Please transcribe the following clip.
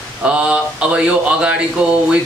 अब यो अगाडिको विक।